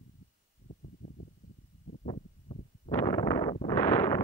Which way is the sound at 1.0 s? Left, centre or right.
Left.